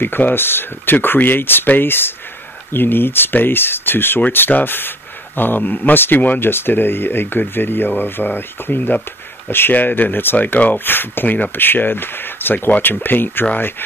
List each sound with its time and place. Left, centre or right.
0.0 s speech: left